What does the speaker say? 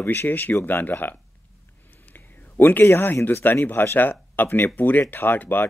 विशेष योगदान रहा। उनके यहाँ हिंदुस्तानी भाषा अपने पूरे ठाट बाट।